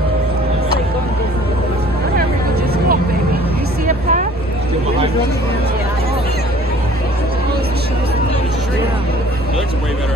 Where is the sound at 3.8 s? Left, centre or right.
Right.